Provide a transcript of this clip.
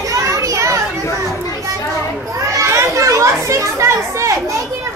Andrew, what's 6 times 6?